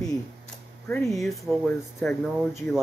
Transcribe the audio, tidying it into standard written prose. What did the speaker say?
Be pretty useful with technology.